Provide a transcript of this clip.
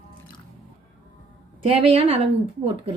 தேவையான அளவு உப்பு போட்டுக்கலாம்.